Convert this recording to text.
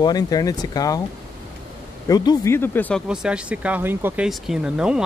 Agora a interna desse carro. Eu duvido, pessoal, que você ache esse carro aí em qualquer esquina. Não.